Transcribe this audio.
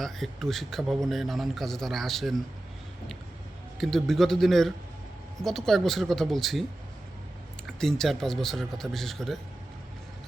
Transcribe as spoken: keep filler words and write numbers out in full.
একটু শিক্ষা ভবনে নানান কাজে তারা আসেন। কিন্তু বিগত দিনের, গত কয়েক বছরের কথা বলছি, তিন চার পাঁচ বছরের কথা বিশেষ করে।